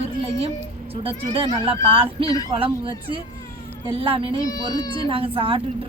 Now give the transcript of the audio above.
ஊர்லேயும் சுட சுட நல்லா பாலை மீன் குழம்பு வச்சு எல்லா மீனையும் பொரித்து நாங்கள் சாப்பிட்டுக்கிட்டு.